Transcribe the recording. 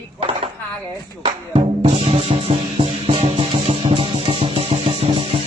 個卡嘅，舒服啲啊。